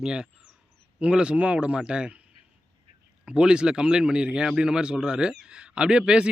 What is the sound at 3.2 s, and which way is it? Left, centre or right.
A man's voice, centre.